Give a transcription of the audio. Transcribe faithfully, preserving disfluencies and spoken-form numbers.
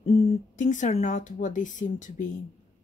Things are not what they seem to be.